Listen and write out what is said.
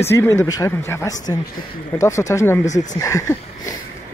7 in der Beschreibung. Ja, was denn? Man darf doch Taschenlampen besitzen.